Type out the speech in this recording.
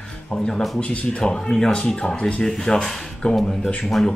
影响到呼吸系统、泌尿系统这些比较跟我们的循环有。